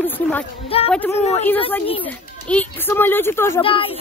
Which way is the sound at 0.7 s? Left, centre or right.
Centre.